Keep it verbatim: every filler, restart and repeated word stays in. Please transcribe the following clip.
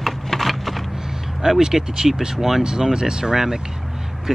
I always get the cheapest ones as long as they're ceramic, because